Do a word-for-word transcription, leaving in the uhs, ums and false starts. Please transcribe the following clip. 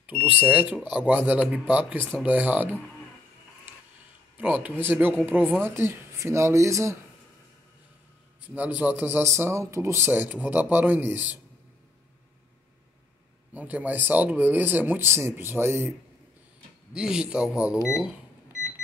Tudo certo, aguarda ela bipar, porque senão dá errado. Pronto, recebeu o comprovante, finaliza. Finalizou a transação, tudo certo. Voltar para o início. Não tem mais saldo, beleza? É muito simples. Vai digitar o valor.